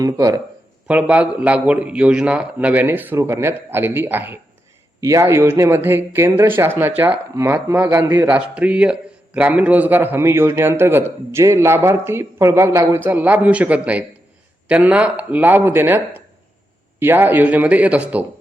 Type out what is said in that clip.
फळबाग लागवड योजना नव्याने सुरू करण्यात आलेली आहे. या योजनेमध्ये केंद्र शासनाच्या महात्मा गांधी राष्ट्रीय ग्रामीण रोजगार हमी योजनेअंतर्गत जे लाभार्थी फळबाग लागवडीचा लाभ घेऊ शकत नाहीत, त्यांना लाभ देण्यात या योजनेमध्ये येत असतो.